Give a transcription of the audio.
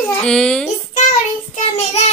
है। इसका और इसका मेरा।